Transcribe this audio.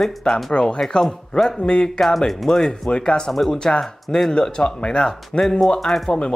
X8 Pro hay không? Redmi K70 với K60 Ultra nên lựa chọn máy nào? Nên mua iPhone 11.